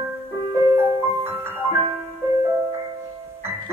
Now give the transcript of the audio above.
(no speech)